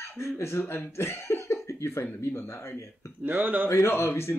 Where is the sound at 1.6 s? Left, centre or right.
Left.